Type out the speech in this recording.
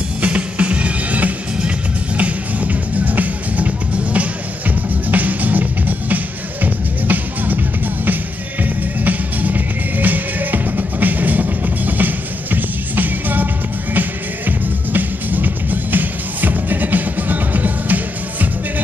(no speech)